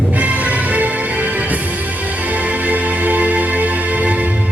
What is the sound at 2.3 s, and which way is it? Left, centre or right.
Music, right.